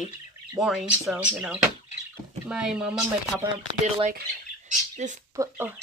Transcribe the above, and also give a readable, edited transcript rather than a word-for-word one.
Boring, so you know. My mama, my papa did like this put. Oh.